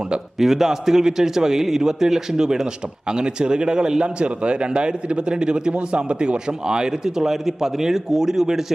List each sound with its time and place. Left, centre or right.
0.3 s a man's voice: centre